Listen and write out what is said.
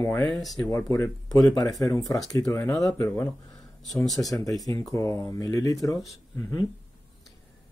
Es. Igual puede parecer un frasquito de nada, pero bueno, son 65 mililitros.